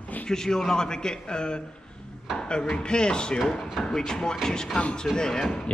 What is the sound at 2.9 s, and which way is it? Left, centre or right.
A man's voice, centre.